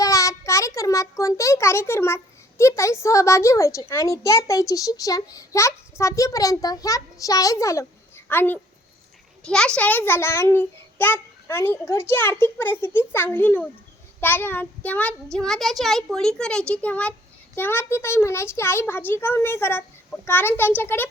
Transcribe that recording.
कार्यक्रमात, कोणत्याही कार्यक्रमात ती ताई सहभागी व्हायची आणि त्या ताईचे शिक्षण ह्याच सातवीपर्यंत ह्याच शाळेत झालं आणि ह्या शाळेत झालं आणि त्यात आणि घरची आर्थिक परिस्थिती चांगली नव्हती. तेव्हा जेव्हा त्याची आई पोळी करायची तेव्हा तेव्हा ती ताई म्हणायची की आई भाजी काहून नाही करत, कारण त्यांच्याकडे.